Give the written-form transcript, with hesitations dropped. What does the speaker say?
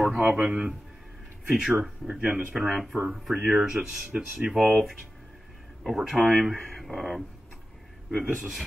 Nordhavn feature, again, that's been around for years. It's evolved over time. This is